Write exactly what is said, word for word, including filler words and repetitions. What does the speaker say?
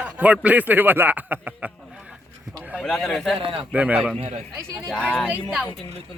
Fourth place na wala. Wala talaga, sir. Hindi, meron. Ay, sino yung first place daw?